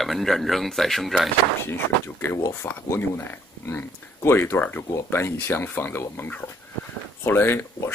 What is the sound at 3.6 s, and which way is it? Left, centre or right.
Speech, left.